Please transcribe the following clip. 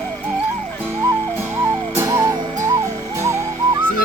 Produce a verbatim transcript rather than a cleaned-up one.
ซื้อ